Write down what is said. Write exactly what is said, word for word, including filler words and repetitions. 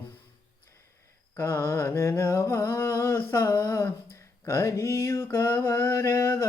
കാനനവാസ കലിയുഗവരദ.